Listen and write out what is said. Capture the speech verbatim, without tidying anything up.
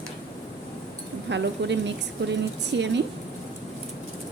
ভালো করে মিক্স করে নিচ্ছি আমি।